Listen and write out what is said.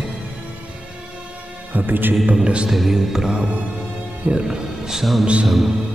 A bit će ipak da ste vi u pravu, jer sam sam.